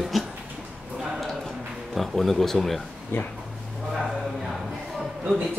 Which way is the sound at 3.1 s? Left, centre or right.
Left.